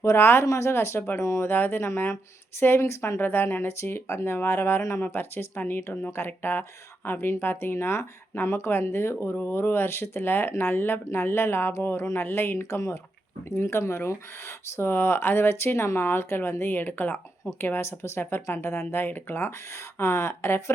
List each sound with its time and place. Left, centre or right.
0.0 s speech: left
0.4 s speech: left
1.5 s speech: left
2.8 s speech: left
3.2 s speech: left
4.8 s speech: left
5.0 s speech: left
17.6 s speech: left
18.9 s speech: left